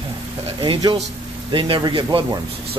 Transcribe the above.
Angels, they never get bloodworms.